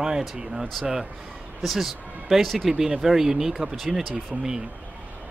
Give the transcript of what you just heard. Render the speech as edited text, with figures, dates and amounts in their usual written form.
Variety. You know, this has basically been a very unique opportunity for me.